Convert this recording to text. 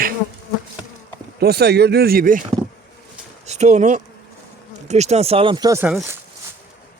Dostlar, gördüğünüz gibi stoğunu kıştan sağlam tutarsanız.